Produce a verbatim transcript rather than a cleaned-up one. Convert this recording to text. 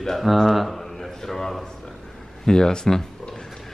Да, А. не открывалась. Ясно.